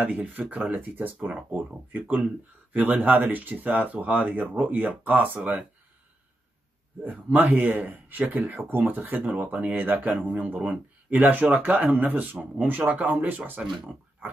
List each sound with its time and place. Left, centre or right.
0.0 s speech: right
7.0 s speech: right
14.2 s a sound: right